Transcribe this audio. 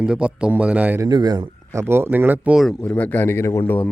19,000 രൂപയാണ്. അപ്പോൾ നിങ്ങളെപ്പോഴും ഒരു മെക്കാനിക്കിനെ കൊണ്ടുവന്ന്